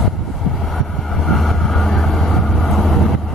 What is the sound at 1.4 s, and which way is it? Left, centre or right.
Vehicle, centre.